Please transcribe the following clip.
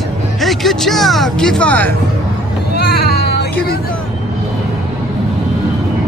Hey, good job. Give five. Wow. Give me five.